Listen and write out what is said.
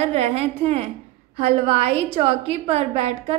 रहे थे। हलवाई चौकी पर बैठकर।